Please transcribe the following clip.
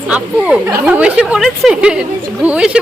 আপু ঘুম এসে পড়েছে, ঘুম এসে।